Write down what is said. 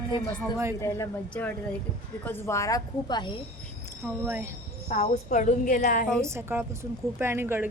हे मस्त हवा आहे. फिरायला मज्जा वाटत आहे because वारा खूप आहे. हवा आहे. पाऊस पडून गेला आहे. पाऊस सकाळपासून खूप आहे आणि.